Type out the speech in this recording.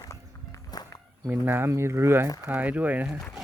มีน้ำมีเรือให้พายด้วยนะฮะ